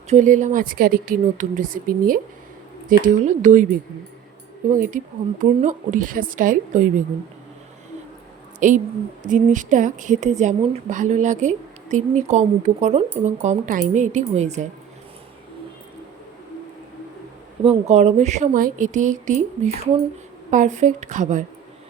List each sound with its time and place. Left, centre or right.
0.1 s speech: right
4.7 s speech: right
8.5 s a woman's voice: right
17.6 s a woman's voice: right